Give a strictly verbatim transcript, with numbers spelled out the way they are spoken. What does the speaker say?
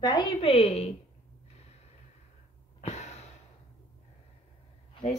Baby. They